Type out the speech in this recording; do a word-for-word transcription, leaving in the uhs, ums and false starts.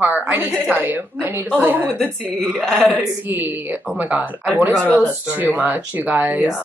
Part I need to tell you. I need to tell you. Oh, the tea. Tea. Oh my god. I, I won't expose too much, you guys. Yeah.